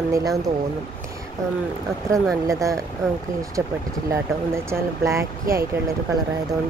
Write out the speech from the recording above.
വന്നില്ല എന്ന് തോന്നും. അത്ര നല്ലത് എനിക്ക് ഇഷ്ടപ്പെട്ടിട്ടില്ല കേട്ടോ. എന്ന് വെച്ചാൽ ബ്ലാക്കി ആയിട്ടുള്ളൊരു കളറായതുകൊണ്ട്.